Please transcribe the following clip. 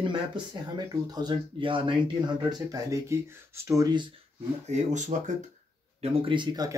इन maps से हमें 2000 या 1900 से पहले की स्टोरीज, उस वक्त डेमोक्रेसी का।